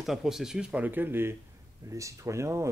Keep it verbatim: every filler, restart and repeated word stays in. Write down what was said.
C'est un processus par lequel les, les citoyens